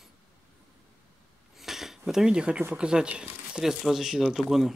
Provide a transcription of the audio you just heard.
В этом видео хочу показать средства защиты от угона.